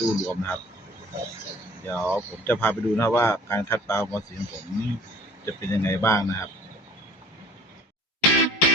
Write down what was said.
ตู้รวมนะครับ เดี๋ยวผมจะพาไปดูนะครับว่าการคัดปลาหมอสีของผมจะเป็นยังไงบ้างนะครับ